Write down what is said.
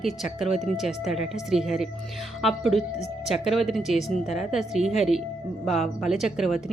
చక్రవర్తిని చేస్తాడట శ్రీహరి. అప్పుడు చక్రవర్తిని చేసిన తర్వాత శ్రీహరి బలిచక్రవర్తిని.